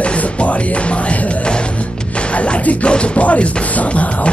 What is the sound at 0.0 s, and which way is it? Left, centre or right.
Music, left.